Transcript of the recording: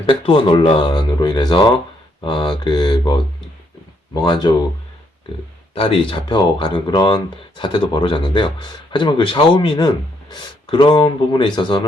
Backdoor 논란으로 인해서 그 뭐 멍완저우 그 딸이 잡혀가는 그런 사태도 벌어졌는데요. 하지만 그 샤오미는 그런 부분에 있어서는